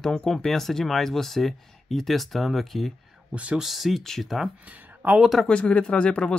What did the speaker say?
Então compensa demais você ir testando aqui o seu City, tá? A outra coisa que eu queria trazer para